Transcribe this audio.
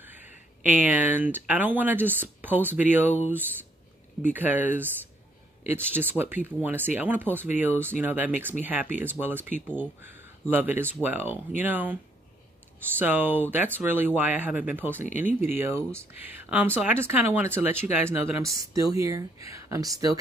And I don't want to just post videos because it's just what people want to see. I want to post videos, you know, that makes me happy as well as people love it as well, you know? So that's really why I haven't been posting any videos. So I just kind of wanted to let you guys know that I'm still here. I'm still